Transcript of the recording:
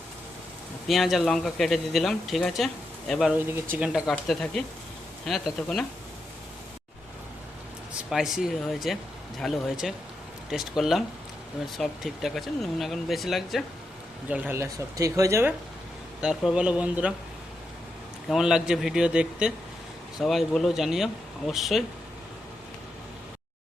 পেঁয়াজ আর লঙ্কা কেটে দিয়ে দিলাম, ঠিক আছে। এবার ওইদিকে চিকেনটা কাটতে থাকি। হ্যাঁ, ততক্ষণে স্পাইসি হয়েছে, ঝালও হয়েছে, টেস্ট করলাম, এবার সব ঠিকঠাক আছে। নুন এখন বেশি লাগছে, জল ঢাললে সব ঠিক হয়ে যাবে। তারপর বলো বন্ধুরা, কেমন লাগছে ভিডিও দেখতে, সবাই বলো, জানিও অবশ্যই।